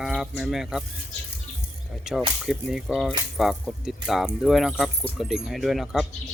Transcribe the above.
บแม่ๆครับ ถ้าชอบคลิปนี้ก็ฝากกดติดตามด้วยนะครับ กดกระดิ่งให้ด้วยนะครับ